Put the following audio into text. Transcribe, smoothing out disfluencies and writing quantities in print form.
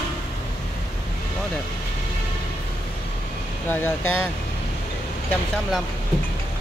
Quá đẹp. Rồi RK 165.